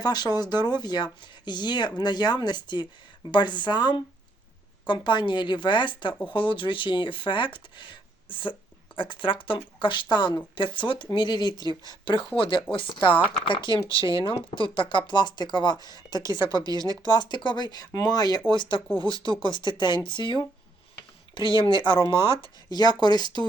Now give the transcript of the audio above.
Вашого здоров'я є в наявності бальзам компанії Лівеста, охолоджуючий ефект з екстрактом каштану 500 мл. Приходить ось так, таким чином. Тут така пластикова, такий запобіжник пластиковий, має ось таку густу консистенцію, приємний аромат. Я користуюсь.